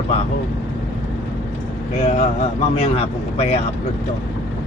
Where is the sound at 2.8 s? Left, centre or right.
Left.